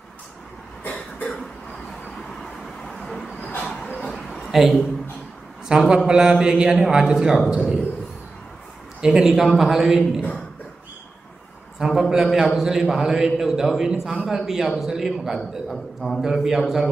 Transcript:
ඇයි? සම්පප්පලාපය කියන්නේ වාචසික අකුසලය. ඒක නිකන් පහළ වෙන්නේ. සම්පප්පලාපයේ අකුසලයේ පහළ වෙන්න උදව් වෙන්නේ සංකල්පීය අකුසලයේ මොකද්ද? සංකල්පීය අකුසල.